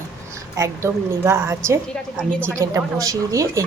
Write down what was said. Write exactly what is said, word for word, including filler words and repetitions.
একদম নিভা আছে আমি চিকেনটা বসিয়ে দিয়ে।